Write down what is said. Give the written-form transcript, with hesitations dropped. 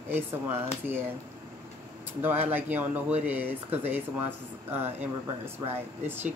Ace of Wands, yeah. Don't act like you don't know who it is, because the Ace of Wands is in reverse, right? It's